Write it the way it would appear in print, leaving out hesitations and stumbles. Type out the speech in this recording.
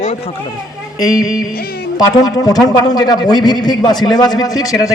এই পঠন পাঠন যেটা বই ভিত্তিক বা সিলেবাস ভিত্তিক সেটা।